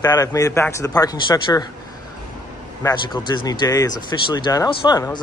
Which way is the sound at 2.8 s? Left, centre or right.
Centre.